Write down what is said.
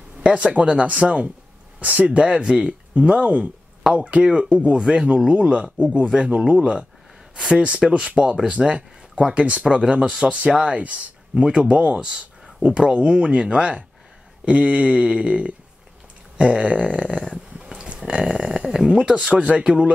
Essa condenação se deve não ao que o governo Lula fez pelos pobres, né? Com aqueles programas sociais muito bons, o ProUni, não é? E muitas coisas aí que o Lula